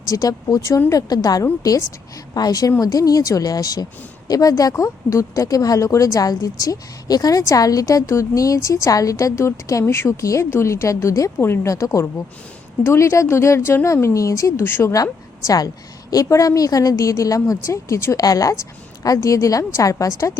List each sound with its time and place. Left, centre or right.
0.1 s speech: left
9.8 s a woman's voice: left
10.1 s speech: left
12.8 s speech: left
14.6 s a woman's voice: left
14.9 s speech: left